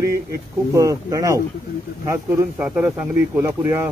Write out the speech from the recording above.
एक खूप तणाव, खास करून सातारा, सांगली, कोल्हापूर या.